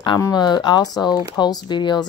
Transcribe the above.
I'm going to also post videos.